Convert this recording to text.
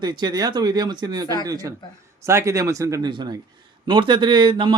ಇಚ್ಛೆ ಇದೆಯಾ ಅಥವಾ ಇದೇ ಮನ್ಸಿನ ಕಂಟಿನ್ಯೂಷನ್ ಸಾಕಿದೆ? ಮನ್ಸಿನ ಕಂಟಿನ್ಯೂಷನ್ ಆಗಿ ನೋಡ್ತಾ ಇದ್ರಿ ನಮ್ಮ.